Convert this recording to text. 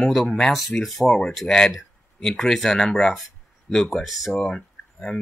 Move the mouse wheel forward to increase the number of loop cuts. So I'm